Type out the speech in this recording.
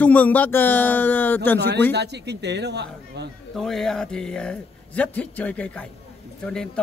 Chúc mừng bác Trần Sĩ Quý. Giá trị kinh tế đâu ạ. Vâng. Tôi thì rất thích chơi cây cảnh, cho nên.